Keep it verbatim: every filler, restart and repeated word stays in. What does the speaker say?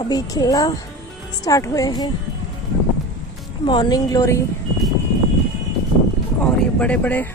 अभी खिलना स्टार्ट हुए हैं मॉर्निंग ग्लोरी और ये बड़े बड़े।